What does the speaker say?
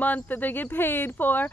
Month that they get paid for.